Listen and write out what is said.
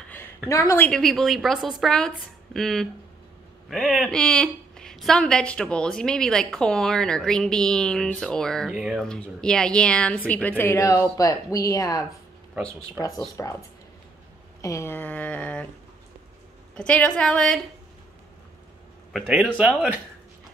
Normally, do people eat Brussels sprouts? Some vegetables, you maybe like corn or green beans or yams or yeah, yams, sweet potato, but we have Brussels sprouts. Brussels sprouts. And potato salad. Potato salad?